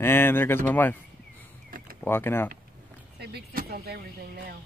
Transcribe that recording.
And there goes my wife, walking out. Say Big Sis owns everything now.